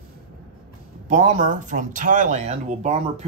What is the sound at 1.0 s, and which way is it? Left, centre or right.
Speech, right.